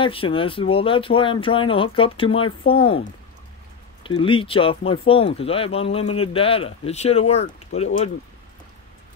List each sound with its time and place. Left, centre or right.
0.0 s speech: centre